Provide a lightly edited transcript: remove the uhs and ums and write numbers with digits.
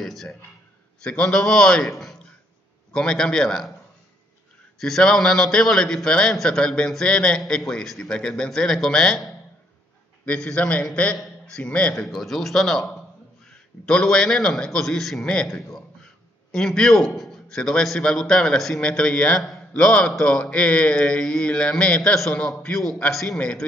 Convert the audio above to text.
Invece, secondo voi come cambierà? Ci sarà una notevole differenza tra il benzene e questi, perché il benzene com'è? Decisamente simmetrico, giusto o no? Il toluene non è così simmetrico. In più, se dovessi valutare la simmetria, l'orto e il meta sono più asimmetrici.